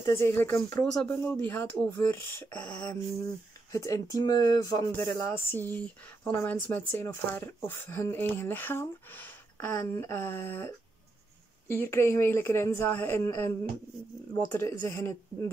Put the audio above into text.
Het is eigenlijk een prozabundel die gaat over het intieme van de relatie van een mens met zijn of haar of hun eigen lichaam. En hier krijgen we eigenlijk een inzage in wat er zich in